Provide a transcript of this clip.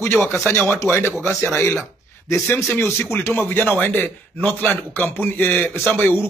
Kuja wakasanya watu waende kwa gasi ya Raila. The same same usiku ulituma vijana waende Northland kampuni, samba ya Uhuru.